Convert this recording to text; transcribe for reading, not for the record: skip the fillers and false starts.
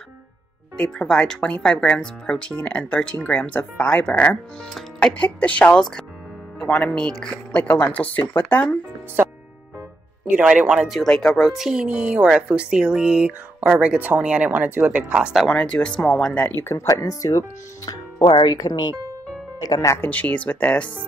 They provide 25 grams of protein and 13 grams of fiber. I picked the shells because I want to make like a lentil soup with them. So, you know, I didn't want to do like a rotini or a fusilli or a rigatoni. I didn't want to do a big pasta. I want to do a small one that you can put in soup, or you can make like a mac and cheese with this.